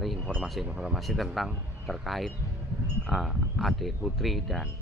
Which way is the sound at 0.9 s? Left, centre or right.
Centre.